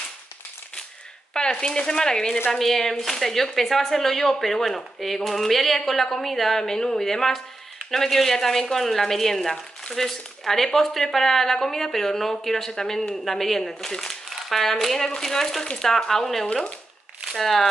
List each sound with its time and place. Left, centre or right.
1.3 s speech: left; by 17.6 s centre